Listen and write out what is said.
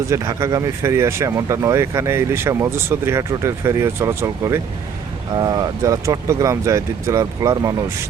যে ঢাকাগামী ফেরি আসে এমনটা নয়, এখানে ইলিশা মজুচৌধুরীহাট রুটের ফেরিও চলাচল করে। যারা চট্টগ্রাম যায় দ্বীপ জেলার ভোলার মানুষ,